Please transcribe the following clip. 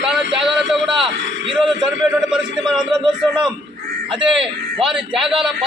ప్రాణ త్యాగాలతో కూడా ఈరోజు చనిపోయేటువంటి పరిస్థితి మనం అందరం చూస్తున్నాం. అదే వారి త్యాగాల.